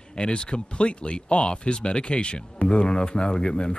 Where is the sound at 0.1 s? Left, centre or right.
Left.